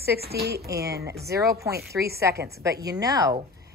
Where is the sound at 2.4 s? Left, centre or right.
Centre.